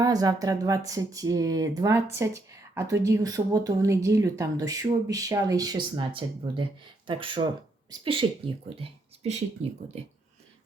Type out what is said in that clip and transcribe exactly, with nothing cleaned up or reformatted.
Завтра двадцять, е, двадцять, а тоді у суботу, в неділю там дощу обіщали і шістнадцять буде. Так що спішить нікуди, спішить нікуди.